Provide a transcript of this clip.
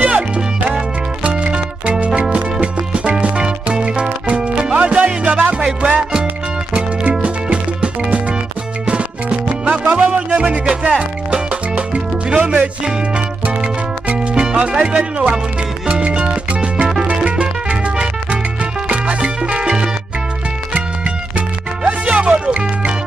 Ọjọ́ yìí ìjọba akpa igwe. Maka ọgbọgbọ onye menikete. Bido mechi. Ọsa ife dị n'ụwa bụ ndidi. Ezi obodo.